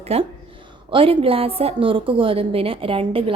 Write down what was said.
ഒരു ഗ്ലാസ് നുറുക്ക് ഗോതമ്പിന് 2